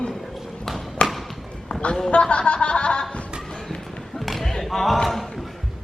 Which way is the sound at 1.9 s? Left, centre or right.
Left.